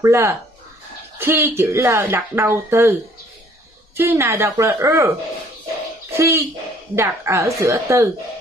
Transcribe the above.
L khi chữ L đặt đầu từ. Khi nào đọc là R? Khi đặt ở giữa từ.